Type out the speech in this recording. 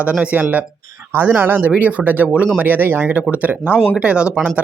சாதாரண விஷயம் இல்லை. அதனால அந்த வீடியோ ஃபுட்டேஜை ஒழுங்கு மரியாதை என்கிட்ட கொடுத்துரு, நான் உங்ககிட்ட ஏதாவது பணம் தரேன்.